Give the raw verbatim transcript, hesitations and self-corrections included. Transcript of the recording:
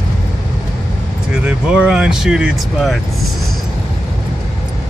To the boron shooting spots.